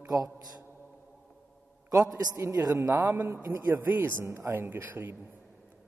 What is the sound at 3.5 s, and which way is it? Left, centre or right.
Speech, right.